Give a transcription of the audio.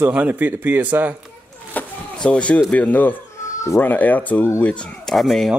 To 150 PSI. So it should be enough to run an air tube, which, I mean, I'm